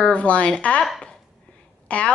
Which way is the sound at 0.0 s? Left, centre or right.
Left.